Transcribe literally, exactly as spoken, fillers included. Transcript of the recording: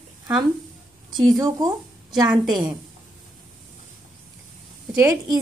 हम चीज़ों को जानते हैं। Red is.